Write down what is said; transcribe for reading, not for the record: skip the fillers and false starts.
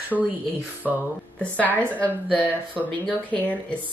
Actually a foam. The size of the Flamingo can is